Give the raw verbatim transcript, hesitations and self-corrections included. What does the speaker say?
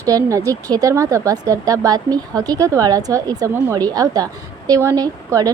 Stand નજીક ખેતરમાં તપાસ કરતા બાતમી હકીકતવાળા છ ઇસમો મળી આવતા તેઓને કોર્ડન.